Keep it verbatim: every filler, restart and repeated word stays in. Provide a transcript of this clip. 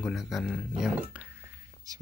Menggunakan yang.